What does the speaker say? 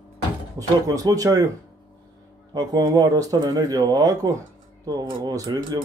U svakom slučaju, ako vam var ostane negdje ovako, ovo se vidi.